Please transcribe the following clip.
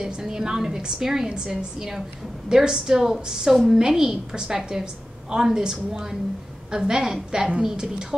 And the amount of experiences, you know, there's still so many perspectives on this one event that need to be told.